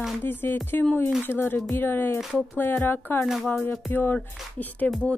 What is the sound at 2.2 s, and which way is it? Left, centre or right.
Speech, centre.